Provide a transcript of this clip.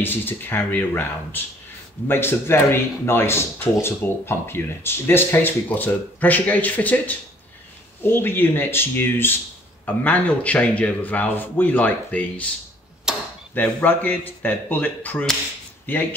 Easy to carry around. Makes a very nice portable pump unit. In this case, we've got a pressure gauge fitted. All the units use a manual changeover valve. We like these. They're rugged, they're bulletproof. The